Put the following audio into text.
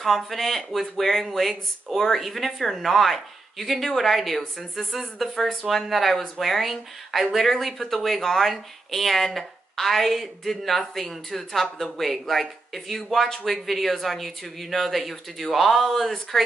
Confident with wearing wigs, or even if you're not, you can do what I do. Since this is the first one that I was wearing, I literally put the wig on and I did nothing to the top of the wig. Like, if you watch wig videos on YouTube, you know that you have to do all of this crazy